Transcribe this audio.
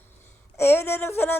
Evlerin falan.